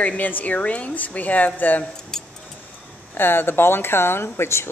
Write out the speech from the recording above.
Men's earrings. We have the ball and cone, which